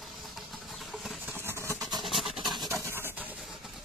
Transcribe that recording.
(no speech)